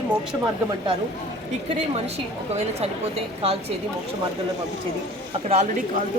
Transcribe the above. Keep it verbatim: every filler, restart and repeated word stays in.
మోక్ష మార్గం అంటారు. ఇక్కడే మనిషి ఒకవేళ చనిపోతే కాల్చేది, మోక్ష మార్గంలో పంపించేది. అక్కడ ఆల్రెడీ కాలుతూ.